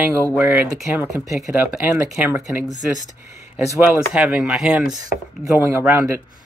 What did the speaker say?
Angle where the camera can pick it up and the camera can exist, as well as having my hands going around it.